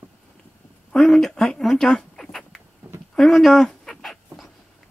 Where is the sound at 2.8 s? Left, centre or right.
Right.